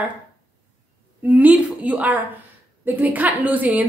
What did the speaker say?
Need you are like they can't lose you in.